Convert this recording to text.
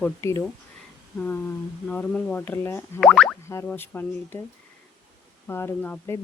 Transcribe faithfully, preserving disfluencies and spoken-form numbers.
கொட்டிடும். Normal வாட்டரில் hair hair wash பண்ணிவிட்டு பாருங்கள், அப்படியே.